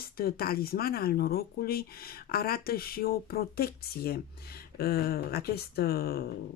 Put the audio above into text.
Talisman al norocului arată și o protecție. Acest